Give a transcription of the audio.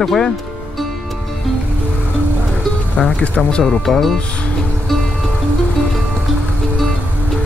Se fue. Aquí estamos agrupados.